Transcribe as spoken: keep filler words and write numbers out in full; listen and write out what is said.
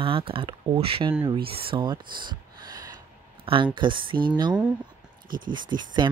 Back at Ocean Resorts and Casino. It is December.